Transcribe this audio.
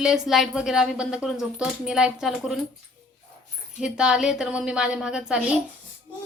Light वगैरे आम्ही बंद करून झोपतो. मी लाईट चालू करून इथं आले तर मम्मी माझ्या मागं चालली.